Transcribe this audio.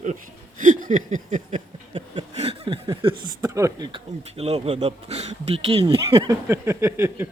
Stroje kąpielowe na bikini.